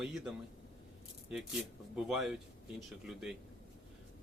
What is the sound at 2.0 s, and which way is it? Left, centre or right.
A man's voice, centre.